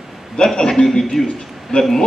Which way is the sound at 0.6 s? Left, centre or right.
Centre.